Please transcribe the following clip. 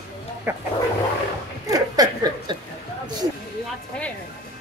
Latte.